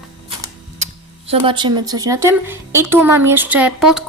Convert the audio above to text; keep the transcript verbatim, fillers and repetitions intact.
Zobaczymy coś na tym. I tu mam jeszcze.